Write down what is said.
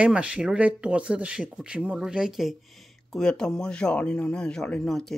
Mas siv lub zeb tua xwb tab sis kuv tsis muaj lub zeb ces kuv yuav tau muab zom li no na, zom li no ces.